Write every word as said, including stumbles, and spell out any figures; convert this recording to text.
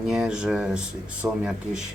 Nie, że są jakieś.